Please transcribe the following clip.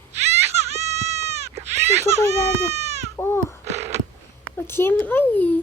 Kızım topayı verdi. Oh. Bakayım. Ay.